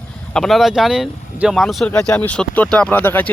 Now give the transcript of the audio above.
আপনারা জানেন যে মানুষের কাছে আমি সত্যটা আপনাদের কাছে।